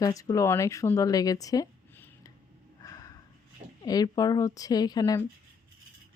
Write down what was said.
গাছগুলো অনেক সুন্দর লেগেছে। এরপর হচ্ছে এখানে।